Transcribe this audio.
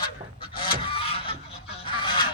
(no speech)